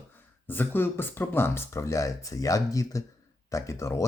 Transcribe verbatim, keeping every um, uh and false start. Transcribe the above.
з якою без проблем справляються як діти, так і дорослі.